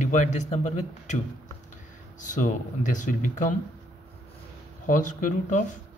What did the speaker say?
Divide this number with 2. So this will become whole square root of.